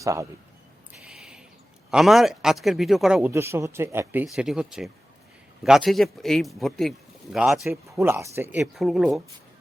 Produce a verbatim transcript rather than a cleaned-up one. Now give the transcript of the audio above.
স্বাভাবিক। আমার আজকের ভিডিও করার উদ্দেশ্য হচ্ছে একটি, সেটি হচ্ছে গাছে যে এই ভর্তি গাছে ফুল আসছে, এই ফুলগুলো।